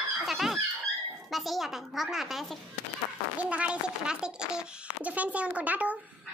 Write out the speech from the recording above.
कुछ आता है? बस यही आता है, भौंकना आता है सिर्फ। दिन दहाड़े सिर्फ रास्ते के जो फ्रेंड्स हैं उनको डांटो।